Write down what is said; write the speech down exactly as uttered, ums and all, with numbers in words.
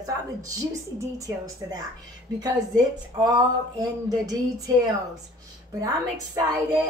All the juicy details to that, because it's all in the details. But I'm excited.